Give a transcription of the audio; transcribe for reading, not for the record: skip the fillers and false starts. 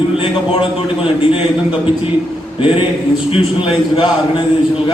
లేకపోవడంతో కొంచెం డిలే అవుతుంది తప్పించి వేరే ఇన్స్టిట్యూషనలైజ్డ్గా, ఆర్గనైజేషన్గా.